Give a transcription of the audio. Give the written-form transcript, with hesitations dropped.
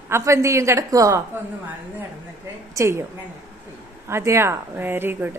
അപ്പൊ എന്ത് ചെയ്യും? കിടക്കുവോ? ഒന്ന് മലന്ന് കിടന്നിട്ട് ചെയ്യും. ഇങ്ങനെ ചെയ്യും. അതെയാ, വെരി ഗുഡ്.